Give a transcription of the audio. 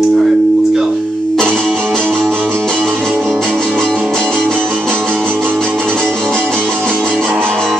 All right, let's go.